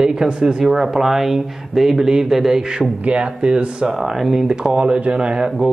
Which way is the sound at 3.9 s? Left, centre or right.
Centre.